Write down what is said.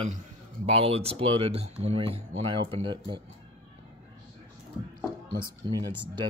Bottle exploded when I opened it, but must mean it's dead.